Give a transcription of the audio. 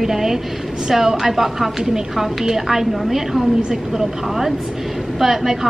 Day. So I bought coffee to make coffee. I normally at home use like the little pods, but my coffee